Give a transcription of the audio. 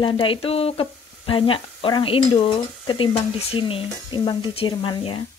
Belanda itu banyak orang Indo ketimbang di sini, ketimbang di Jerman ya.